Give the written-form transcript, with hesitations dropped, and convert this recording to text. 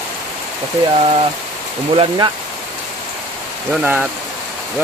Kasi umulan nga. Yun at.